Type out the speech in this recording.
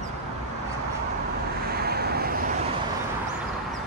(no speech)